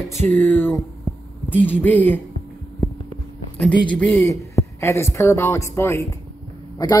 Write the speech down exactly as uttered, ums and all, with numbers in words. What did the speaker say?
To D G B, and D G B had this parabolic spike. Like I